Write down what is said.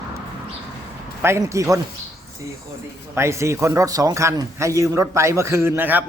ไปกันกี่คน สี่คน ไปสี่คนรถสองคัน ให้ยืมรถไปเมื่อคืนนะครับ